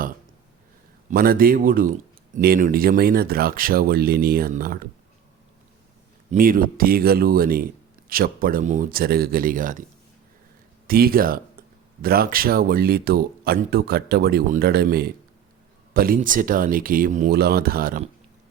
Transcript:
మన దేవుడు నేను నిజమైన ద్రాక్షావల్లిని అన్నాడు. మీరు తీగలు అని చెప్పడము జరగగలిగాది. తీగ ద్రాక్షావల్లితో అంటు కట్టబడి ఉండడమే ఫలించటానికి మూలాధారం.